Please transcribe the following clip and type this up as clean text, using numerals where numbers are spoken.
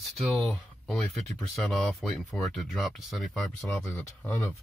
Still only 50% off, waiting for it to drop to 75% off. There's a ton of